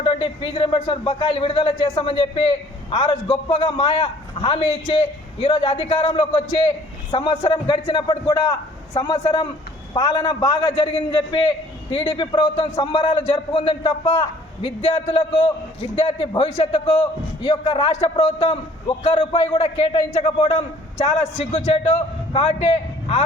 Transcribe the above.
Fee reimbursement బకాయిలు విడుదల చేస్తామని చెప్పి ఆ రోజు గొప్పగా హామీ ఇచ్చి ఈరోజు అధికారంలోకి వచ్చి సంవత్సరం గడిచినప్పటికి కూడా సంవత్సరం పాలన బాగా జరిగిందని చెప్పి టీడీపీ ప్రభుత్వం సంబరాలు జరుపుకుందని తప్ప విద్యార్థులకు, విద్యార్థి భవిష్యత్తుకు ఈ యొక్క రాష్ట్ర ప్రభుత్వం ఒక్క రూపాయి కూడా కేటాయించకపోవడం చాలా సిగ్గుచేటు. కాబట్టి ఆ